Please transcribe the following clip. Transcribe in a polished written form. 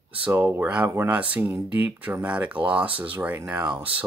So we're not seeing deep dramatic losses right now.